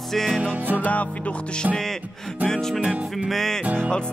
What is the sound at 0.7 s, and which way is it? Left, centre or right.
Music, left.